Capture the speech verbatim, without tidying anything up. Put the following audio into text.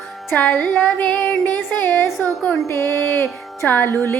చల్లవేణి చేసుకుంటే చాలులే.